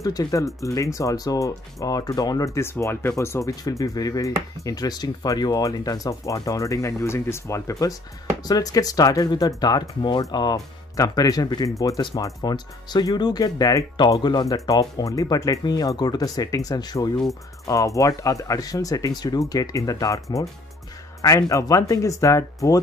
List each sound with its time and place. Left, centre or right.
0.0 s speech: left
8.5 s speech: left
12.2 s speech: left
12.5 s speech: left
17.6 s speech: left